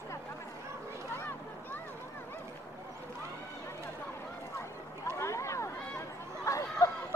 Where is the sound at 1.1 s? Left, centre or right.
Left.